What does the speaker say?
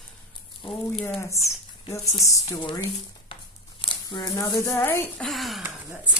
Oh yes, that's a story for another day. Let's